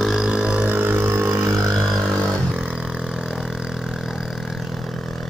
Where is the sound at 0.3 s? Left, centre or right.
Centre; by 1.4 s right.